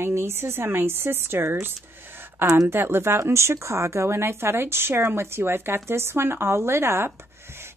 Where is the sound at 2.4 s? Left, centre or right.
Right.